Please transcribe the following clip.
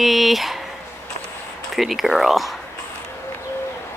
Pretty girl.